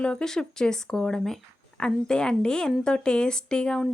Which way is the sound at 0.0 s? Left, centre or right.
Centre.